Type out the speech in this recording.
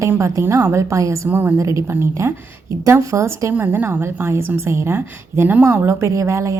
Time பார்த்தீங்கன்னா அவல் பாயாசமும் வந்து ரெடி பண்ணிட்டேன். இதுதான் ஃபர்ஸ்ட் டைம் வந்து நான் அவல் பாயாசம் செய்கிறேன். இது என்னம்மா அவ்வளோ பெரிய வேலையா?